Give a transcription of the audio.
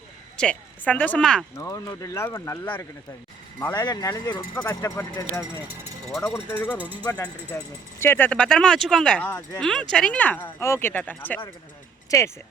சரி, சந்தோஷமா? நோய் நொடி இல்லாமல் நல்லா இருக்கணும் சாமி. மழையில நனைஞ்சு ரொம்ப கஷ்டப்பட்டுட்டேன் சாமி. உடை கொடுத்ததுக்கு ரொம்ப நன்றி சாமி. சரி தாத்தா, பத்திரமா வச்சுக்கோங்க. ஆ, சரி. சரிங்களா? ஓகே தாத்தா, சரி. நல்லா இருக்கணும் சாமி. சரி சரி.